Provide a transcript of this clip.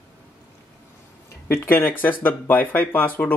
It can access the Wi-Fi password.